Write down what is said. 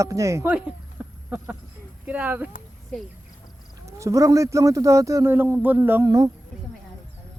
Niya eh. Hoy. Grabe. Safe. Sobrang late lang ito dati, ano, ilang buwan lang, no? Sa may-ari.